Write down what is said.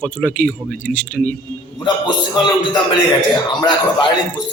কতটা কী হবে জিনিসটা নিয়ে? গোটা পশ্চিমবাংলার রুটির দাম বেড়ে গেছে, আমরা এখনো বাড়াইনি।